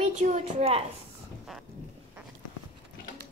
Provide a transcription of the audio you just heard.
Made you a dress.